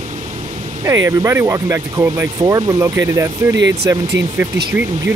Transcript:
Hey everybody, welcome back to Cold Lake Ford. We're located at 3817 50th Street in beautiful